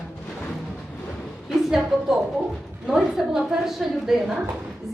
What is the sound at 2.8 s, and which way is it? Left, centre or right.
A woman's voice, centre.